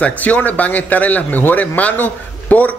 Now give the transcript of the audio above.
Acciones van a estar en las mejores manos.